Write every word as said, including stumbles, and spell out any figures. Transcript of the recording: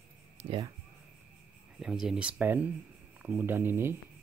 ya, yang jenis pen. Kemudian ini.